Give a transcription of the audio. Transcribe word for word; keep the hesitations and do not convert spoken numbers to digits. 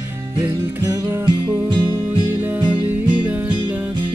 El trabajo y la vida en la